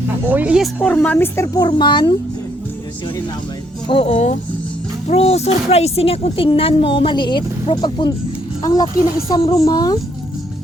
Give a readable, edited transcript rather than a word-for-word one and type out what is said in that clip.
Oh, yes, Foreman, Mr. Foreman. Oo. Pero surprising nga kung tingnan mo, maliit. Pero ang laki ng isang room, ah.